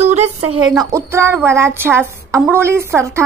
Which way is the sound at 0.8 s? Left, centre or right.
Centre.